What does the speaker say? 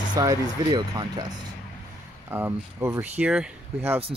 Society's video contest. Over here we have some